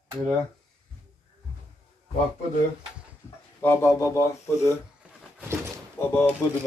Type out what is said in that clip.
Belə. Bax budur. Baba, baba, budur. Baba, budur.